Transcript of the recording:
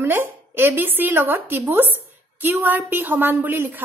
মানে ABC লগত ত্ৰিভুজ QRP সমান বুলি লিখা।